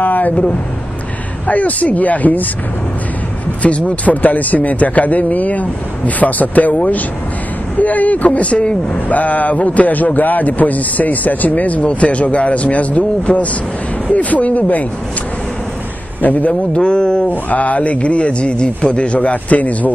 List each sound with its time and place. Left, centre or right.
0.0 s vehicle: left
1.5 s speech: left
3.6 s speech: left
7.8 s speech: left
16.2 s speech: left
16.7 s speech: left
17.3 s speech: left